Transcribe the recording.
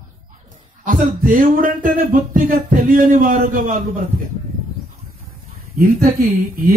అసలు దేవుడంటేనే బొత్తిగా తెలియని వారుగా వాళ్ళు బ్రతికారు. ఇంతకీ.